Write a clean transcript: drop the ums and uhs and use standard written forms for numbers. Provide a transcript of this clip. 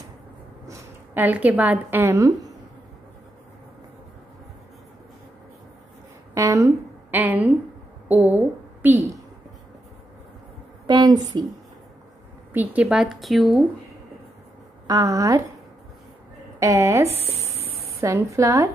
L के बाद M, M N O P, pansy. P के बाद Q R S, sunflower.